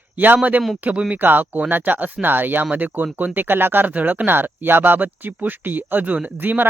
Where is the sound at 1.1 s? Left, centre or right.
Right.